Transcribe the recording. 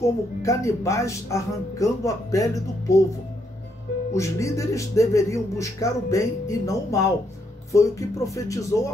Como canibais arrancando a pele do povo. Os líderes deveriam buscar o bem e não o mal. Foi o que profetizou.